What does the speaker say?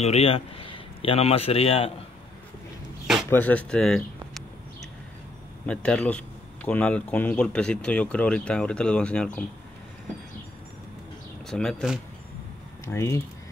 Mayoría ya nomás sería después meterlos con un golpecito, yo creo. Ahorita les voy a enseñar cómo se meten ahí.